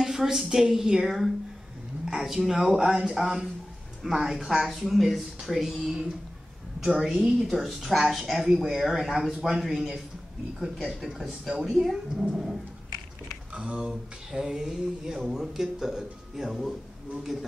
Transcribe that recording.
First day here, as you know, and my classroom is pretty dirty. There's trash everywhere, and I was wondering if we could get the custodian. Okay, yeah, we'll get.